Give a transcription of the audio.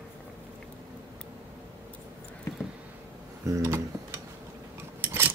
Hmm.